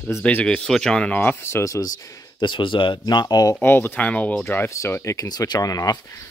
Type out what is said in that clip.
This is basically switch on and off. So this was not all the time all-wheel drive, so it can switch on and off.